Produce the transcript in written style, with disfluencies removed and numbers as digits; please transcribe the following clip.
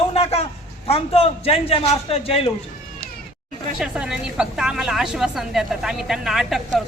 नका. थांबतो. जय हिंद, जय महाराष्ट्र, जय लहुजी. प्रशासनाने फक्त आम्हाला आश्वासन देतात, आम्ही त्यांना अटक करतो.